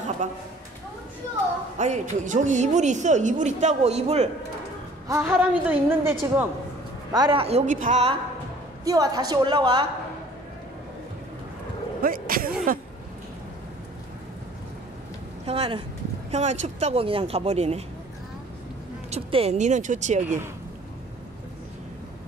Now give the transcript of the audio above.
가봐. 너무 추워. 아니 저기 이불 있어. 이불 있다고 이불. 아, 하람이도 있는데 지금. 말아 여기 봐. 뛰어와 다시 올라와. 어이. 형아는 춥다고 그냥 가버리네. 춥대. 니는 좋지 여기.